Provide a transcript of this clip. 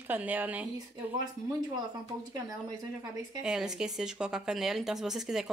Canela, né? Isso, eu gosto muito de colocar um pouco de canela, mas hoje eu acabei esquecendo. Ela esqueceu de colocar canela, então se vocês quiserem.